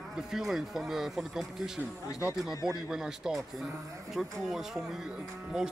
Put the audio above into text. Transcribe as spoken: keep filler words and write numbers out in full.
The feeling from the from the competition is not in my body when I start. And truck pull is for me uh, most.